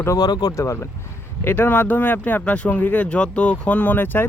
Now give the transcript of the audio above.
বড় করতে পারবেন। এটার মাধ্যমে আপনি আপনার সঙ্গীকে যতক্ষণ মনে চায়।